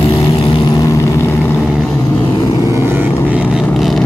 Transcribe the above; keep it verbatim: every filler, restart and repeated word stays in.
(no speech)